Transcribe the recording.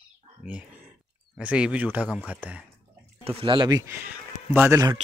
ये वैसे ये भी जूठा कम खाता है। तो फिलहाल अभी बादल हट।